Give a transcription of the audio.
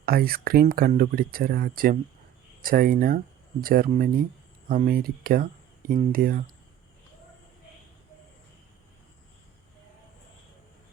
Ice cream കണ്ടുപിടിച്ച രാജ്യം? China, Germany, America, India.